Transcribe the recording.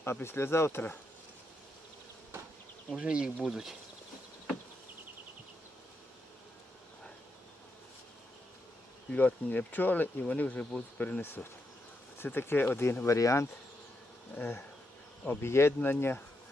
А післязавтра вже їх будуть льотні пчоли, і вони вже будуть перенесуть. Це такий один варіант об'єднання.